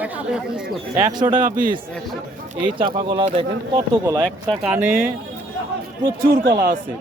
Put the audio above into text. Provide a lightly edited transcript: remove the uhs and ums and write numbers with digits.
100 টাকা পিস। এই চাপা কলা দেখেন কত কলা, একটা কানে প্রচুর কলা আছে।